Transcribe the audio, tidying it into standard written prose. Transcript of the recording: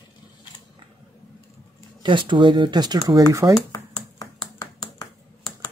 Tester to verify.